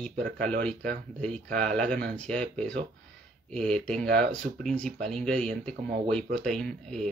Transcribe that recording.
Hipercalórica dedicada a la ganancia de peso tenga su principal ingrediente como whey protein.